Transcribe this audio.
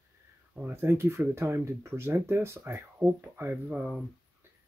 I want to thank you for the time to present this. I hope I've